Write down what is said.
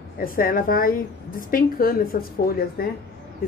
Ela vai despencando essas folhas, né?